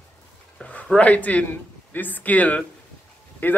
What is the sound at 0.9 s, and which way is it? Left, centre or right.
A man's voice, left.